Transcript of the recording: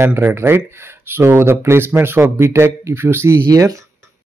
Right? So the placements for BTech, if you see here,